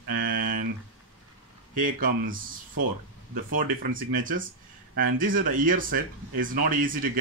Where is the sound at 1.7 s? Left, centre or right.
Right.